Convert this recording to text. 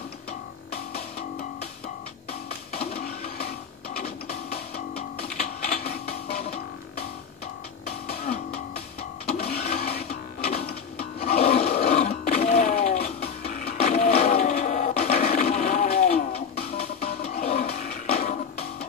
(no speech)